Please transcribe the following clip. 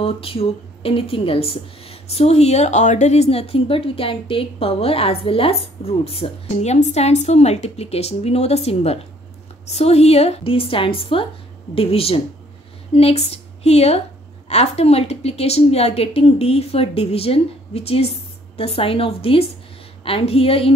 Cube, anything else. So here order is nothing but we can take power as well as roots. M stands for multiplication, we know the symbol. So here D stands for division. Next, here after multiplication we are getting D for division, which is the sign of this, and here in